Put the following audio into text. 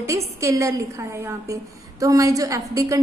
Scalar लिखा है यहाँ पे। तो हमारी जो FD।